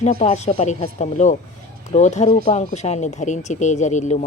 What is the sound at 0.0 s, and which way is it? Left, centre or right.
Speech, left.